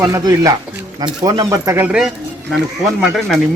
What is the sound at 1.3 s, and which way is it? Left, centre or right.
Speech, right.